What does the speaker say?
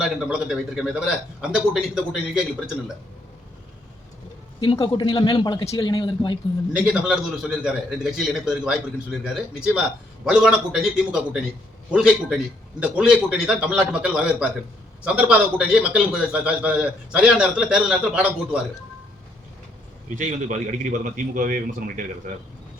என்ற முழக்கத்தை வைத்திருக்கமே தவிர அந்த கூட்டணி இந்த கூட்டணிக்கு எங்களுக்கு பிரச்சனை இல்லை. திமுக கூட்டணியில மேலும் பல கட்சிகள் இணைவதற்கு வாய்ப்பு. இன்னைக்கே தமிழ்நாடு முதல்வர் சொல்லியிருக்காரு, ரெண்டு கட்சிகள் இணைப்பதற்கு வாய்ப்பு இருக்குன்னு சொல்லியிருக்காரு. நிச்சயமா வலுவான கூட்டணி திமுக கூட்டணி, கொள்கை கூட்டணி. இந்த கொள்கை கூட்டணி தான் தமிழ்நாட்டு மக்கள் வரவேற்பார்கள். சந்தர்ப்பாத கூட்டணியை மக்கள் சரியான நேரத்தில், தேர்தல் நேரத்தில் பாடம் போட்டுவார்கள். விஜய் வந்து அடிக்கடி பார்த்தோம்னா திமுகவே விமர்சனம் பண்ணிட்டே இருக்காரு சார்.